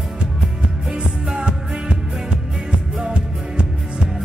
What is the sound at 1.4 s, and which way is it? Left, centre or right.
Music, right.